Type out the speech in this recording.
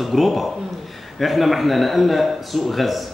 تجربه. إحنا ما إحنا نقلنا سوق غزة.